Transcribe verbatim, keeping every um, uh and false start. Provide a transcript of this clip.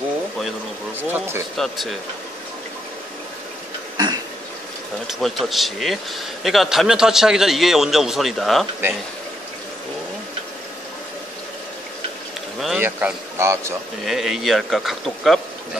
먼저 누르는 거 보고 스타트. 스타트. 그다음에 두 번째 터치. 그러니까 단면 터치하기 전에 이게 먼저 우선이다. 네. 그리고 그러면 AR 값 나왔죠. 네, AER 값, 각도값. 네.